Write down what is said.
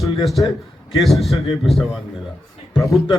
చేస్తే case register చేపిస్తాం వాని మీద. ప్రభుత్వ.